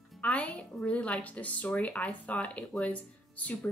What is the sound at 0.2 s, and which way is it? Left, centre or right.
Speech, centre.